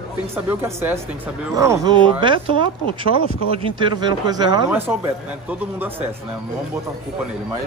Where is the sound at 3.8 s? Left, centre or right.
Centre.